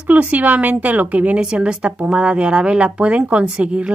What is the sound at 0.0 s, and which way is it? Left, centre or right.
Speech, right.